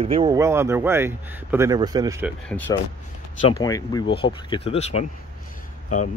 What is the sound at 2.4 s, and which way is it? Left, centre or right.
Speech, centre.